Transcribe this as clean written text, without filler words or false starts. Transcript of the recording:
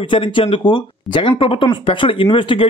విచారించేందుకు జగన్ ప్రభుత్వం special investigative